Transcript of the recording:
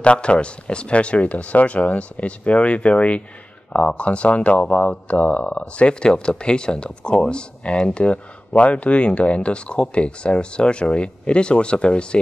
Doctors, especially the surgeons, is very, very concerned about the safety of the patient, of course. And while doing the endoscopic thyroid surgery, it is also very safe.